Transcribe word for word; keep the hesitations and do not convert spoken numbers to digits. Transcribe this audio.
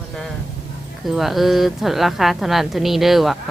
นะ คือว่าเออราคาเท่านั้นเท่านี้เด้อว่ะ